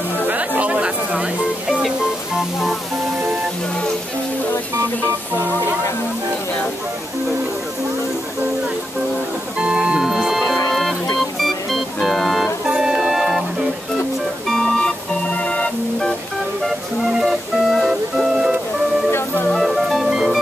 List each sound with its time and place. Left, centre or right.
0.6 s chatter: right
9.6 s organ: centre
10.7 s music: centre
12.6 s music: centre
14.5 s organ: centre
17.1 s music: centre